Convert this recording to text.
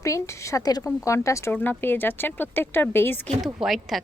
Print, সাথে এরকম contrast ওড়না পেয়ে যাচ্ছেন। প্রত্যেকটার বেস কিন্তু হোয়াইট থাকে।